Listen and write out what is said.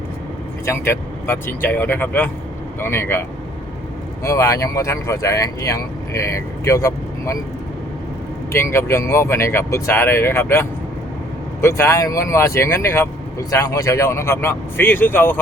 จังจะตัดสินใจเอาเด้อครับเด้อตรงนี้ก็ เมื่อว่ายังบ่ทันเข้าใจอีหยัง เกี่ยวกับมัน เก่งกับเรื่องงัวปานใดก็ปรึกษาได้เลยครับเด้อ ปรึกษามันว่าเสียเงินเด้อครับปรึกษาหัวเฉียวเยานะครับเนาะฟรีคือเก่าครับ